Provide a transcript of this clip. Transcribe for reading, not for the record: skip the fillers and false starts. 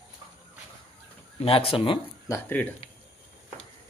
Max Annu the తిరిగిట.